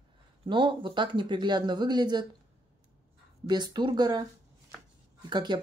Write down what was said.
Но вот так неприглядно выглядят, без тургора. И, как я